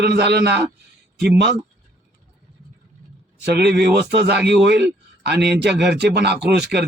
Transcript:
झालं ना की मग सगळी व्यवस्था जागी होईल आणि यांच्या घरचे पण आक्रोश करतील.